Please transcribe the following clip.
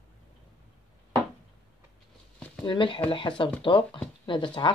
الملح على حسب الذوق، أنا درت.